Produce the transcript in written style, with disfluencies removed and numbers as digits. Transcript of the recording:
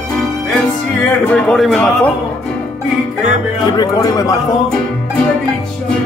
Keep recording with my phone. Keep recording with my phone.